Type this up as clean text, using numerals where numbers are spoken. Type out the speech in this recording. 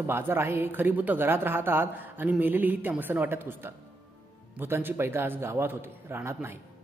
बाजार आहे. खरी भूतं घरात राहतात आणि मेलेली त्या मसणवाट्यात कुजतात. भूतांची पैदास गावात होते, रानात नाही.